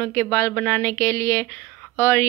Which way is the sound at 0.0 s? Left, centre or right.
Left.